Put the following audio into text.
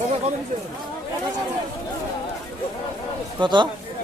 কত?